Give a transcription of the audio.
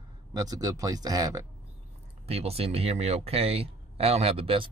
That's a good place to have it. People seem to hear me okay. I don't have the best